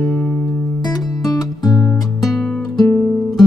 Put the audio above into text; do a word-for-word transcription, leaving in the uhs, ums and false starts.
(no speech)